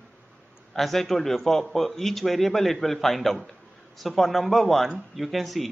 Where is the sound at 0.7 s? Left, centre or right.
Centre.